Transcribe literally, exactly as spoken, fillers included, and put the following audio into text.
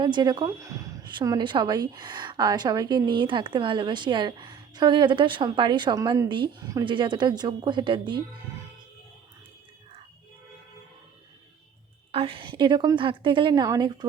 যেরকম মানে সবাই সবাইকে নিয়ে থাকতে ভালোবাসি, আর সবাইকে যতটা পারি সম্মান দিই, মানে যে যতটা যোগ্য সেটা দিই। আর এরকম থাকতে গেলে না অনেক।